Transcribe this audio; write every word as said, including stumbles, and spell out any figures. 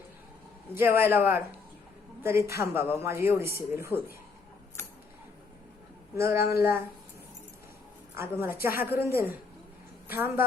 जेवायला वाढ. तरी थांब बाबा, माझी एवढी सिरियल होऊ दे. नवरा म्हणला, अगं मला चहा करून दे ना. थांब.